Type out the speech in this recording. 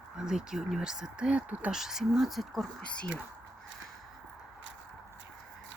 Великий університет, тут аж 17 корпусів.